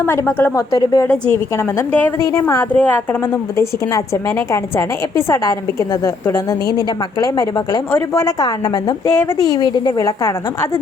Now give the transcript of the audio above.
മരുമക്കളും ഒത്തൊരുമയോടെ ജീവിക്കണമെന്നും രേവതിനെ മാതൃകയാക്കണമെന്നും ഉപദേശിക്കുന്ന അച്ഛമ്മേനെ കാണിച്ചാണ് എപ്പിസോഡ് ആരംഭിക്കുന്നത്. തുടർന്ന് നീ നിന്റെ മക്കളെയും മരുമക്കളെയും ഒരുപോലെ കാണണമെന്നും രേവതി ഈ വീടിന്റെ വിളക്കാണെന്നും അത്